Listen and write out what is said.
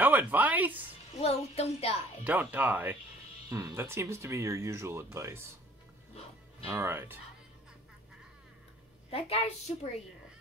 No advice? Well, don't die. Don't die. That seems to be your usual advice. Yeah. All right. That guy's super evil.